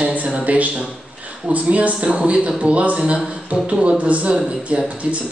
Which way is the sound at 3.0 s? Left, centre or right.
Right.